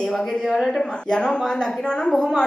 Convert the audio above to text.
ඒ වගේ දේවල් වලට යනවා මම දකිනවා නම් බොහොම.